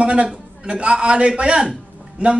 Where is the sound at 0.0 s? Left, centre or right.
Right.